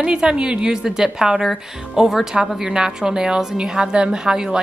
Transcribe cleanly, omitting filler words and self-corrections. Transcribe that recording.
Anytime you use the dip powder over top of your natural nails and you have them how you like